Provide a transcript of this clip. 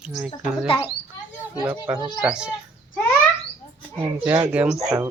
બાપા હુતા છે. એમ જાગે અમથા.